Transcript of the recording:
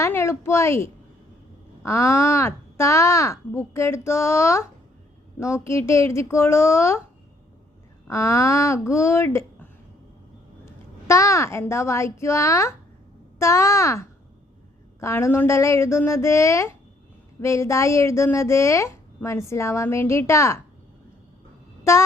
എളുപ്പമായി. ആ, താ. ബുക്ക് എടുത്തോ, നോക്കിയിട്ട് എഴുതിക്കോളൂ. ആ, ഗുഡ്. താ എന്താ വായിക്കുക? താ. കാണുന്നുണ്ടല്ലോ എഴുതുന്നത്, വലുതായി എഴുതുന്നത് മനസ്സിലാവാൻ വേണ്ടിയിട്ടാ. ത.